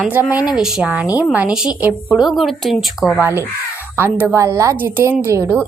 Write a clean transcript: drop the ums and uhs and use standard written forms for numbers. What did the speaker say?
సాంద్రమైన విషయాన్ని మనిషి ఎప్పుడూ గుర్తుంచుకోవాలి. అందువల్ల జితేంద్రియుడు.